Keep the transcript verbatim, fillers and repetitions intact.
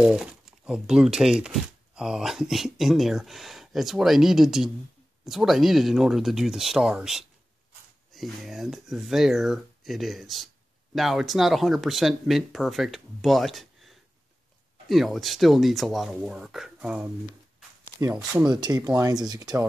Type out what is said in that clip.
Of blue tape uh, in there. It's what I needed to. It's what I needed in order to do the stars. And there it is. Now, it's not a hundred percent mint perfect, but you know, it still needs a lot of work. Um, you know, some of the tape lines, as you can tell,